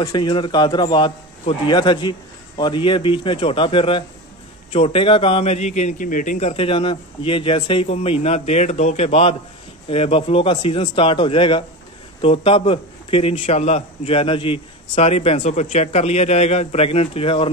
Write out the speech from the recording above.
Unit Kadrabad को दिया था जी, और ये बीच में चोटा फिर रहा है। चोटे का काम है जी कि इनकी मीटिंग करते जाना। ये जैसे ही को महीना 1.5-2 के बाद बफलो का सीज़न स्टार्ट हो जाएगा तो तब फिर इंशाल्लाह जो है ना जी सारी भैंसों को चेक कर लिया जाएगा प्रेग्नेंट जो है और।